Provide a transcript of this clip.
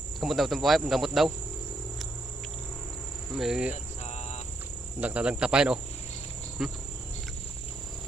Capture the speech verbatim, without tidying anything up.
Gamot daw itong gamot daw. May nagtatagtapain oh. Hmm.